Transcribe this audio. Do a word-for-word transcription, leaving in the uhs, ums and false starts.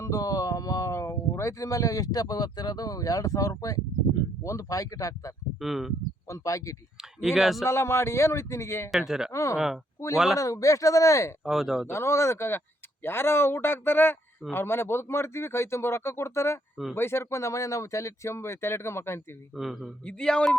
ಒಂದು ರೈತರ ಮೇಲೆ ಎಷ್ಟಪ್ಪ ಗೊತ್ತಿರೋದು, ಎರಡು ಸಾವಿರ ರೂಪಾಯಿ ಒಂದು ಪ್ಯಾಕೆಟ್ ಹಾಕ್ತಾರೆ. ಹ್ಮ್ ಒಂದು ಪ್ಯಾಕೆಟ್ ಈಗ ಸ- ಅದನ್ನೆಲ್ಲ ಮಾಡಿ ಏನ್ ಉಳಿತು ನಿನಗೆ? ಹೇಳ್ತೀರಾ? ಹ್ಮ್. ಹಾ. ಕೂಲಿ ಹೊಲ- ಬೇಸ್ಟ್ ಅದನೆ. ಹೌದೌದು. ನಾನು ಹೋಗೋದು ಯಾರೋ ಊಟ ಹಾಕ್ತಾರೆ, ಹ್ಮ್. ಅವ್ರ ಮನೆ ಬದುಕು ಮಾಡ್ತೀವಿ, ಕೈ ತುಂಬ ರೊಕ್ಕ ಕೊಡ್ತಾರೆ, ಹ್ಮ್. ಬೈಸರ್ಕ್ ಬಂದ್ ನಮ್ಮ ಮನೆ ನಾವು ತಲೆ ಚೆಂಬ ತಲೆ ಇಟ್ಕೊಂಡ್ ಮಕ್ಕಂತೀವಿ. ಹ್ಮ್ ಹ್ಮ್ ಇದು ಯಾವ.